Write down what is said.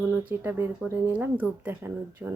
ধুনুচিটা বের করে নিলাম ধূপ দেখানোর জন্য।